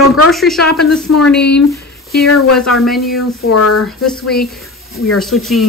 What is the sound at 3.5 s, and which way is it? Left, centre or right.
Speech, left.